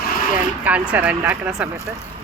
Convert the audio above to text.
ഞാൻ കാണിച്ചു തരാം ഉണ്ടാക്കുന്ന സമയത്ത്.